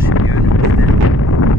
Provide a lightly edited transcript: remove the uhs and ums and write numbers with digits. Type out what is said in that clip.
Şimdi önümüzde.